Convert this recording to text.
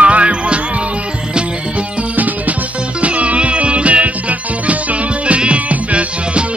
My world. Oh, there's got to be something better.